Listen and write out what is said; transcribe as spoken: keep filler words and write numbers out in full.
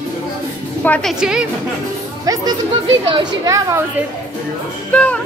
Poate ce? Vezi că sunt pe video și n-am auzit. Da.